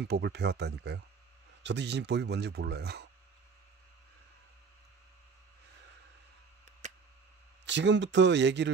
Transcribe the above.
이진법을 배웠다니까요. 저도 이진법이 뭔지 몰라요. 지금부터 얘기를